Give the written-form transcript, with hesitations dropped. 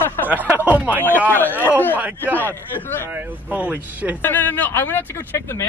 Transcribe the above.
Oh my god. Oh my god. All right, let's Holy shit. No, no, no, no. I went out to go check the man.